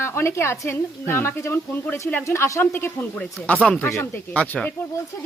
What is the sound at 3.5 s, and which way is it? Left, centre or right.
Speech, left.